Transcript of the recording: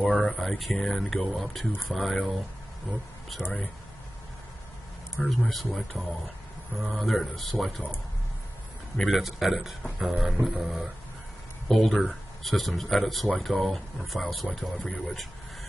Or I can go up to File. Oh, sorry. Where's my select all? There it is, select all. Maybe that's edit on older systems, edit select all or file select all, I forget which.